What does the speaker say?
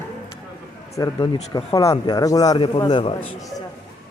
Cerdoniczka, Holandia, regularnie podlewać.